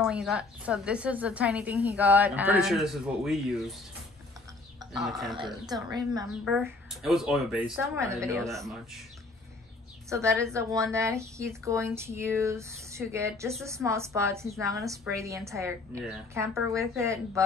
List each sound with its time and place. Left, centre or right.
0.0 s a woman's voice: centre
5.3 s a woman's voice: centre
6.4 s a woman's voice: centre
8.5 s a woman's voice: centre
10.0 s a woman's voice: centre